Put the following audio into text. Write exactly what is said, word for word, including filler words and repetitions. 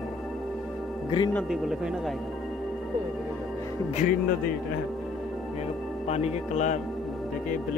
Green नदी बोले कोई ना काय ग्रीन नदी। पानी के कलर देखे।